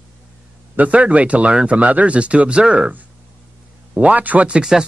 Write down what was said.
The third way to learn from others is to observe. Watch what successful